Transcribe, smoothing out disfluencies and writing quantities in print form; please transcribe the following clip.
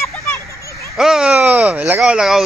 ओ लगाओ लगाओ।